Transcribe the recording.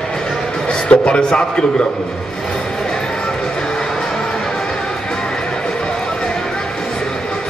150 kg.